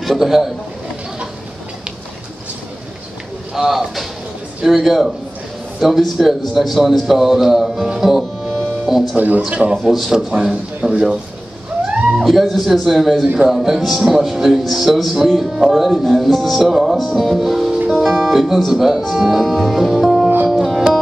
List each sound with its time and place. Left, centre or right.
0.0 s a man's voice: centre
3.5 s a man's voice: centre
9.1 s speech: right
9.5 s a man's voice: right
9.8 s a man's voice: centre
10.1 s a man's voice: centre
12.3 s a man's voice: centre
20.4 s music: centre